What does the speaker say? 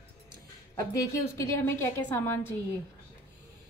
अब देखिए उसके लिए हमें क्या क्या सामान चाहिए।